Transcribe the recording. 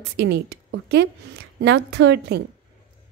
In it. Okay, now third thing.